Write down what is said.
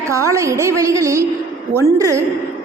கால இடைவெளிகளில் ஒன்று.